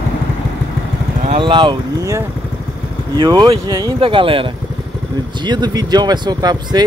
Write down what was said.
A Laurinha. E hoje ainda, galera, no dia do vídeo vai soltar pra vocês.